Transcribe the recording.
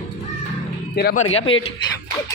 तेरा भर गया पेट।